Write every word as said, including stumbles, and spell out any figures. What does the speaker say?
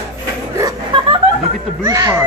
Look at the blue part.